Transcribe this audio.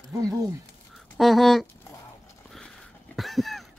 Boom, boom. Honk, honk. Wow.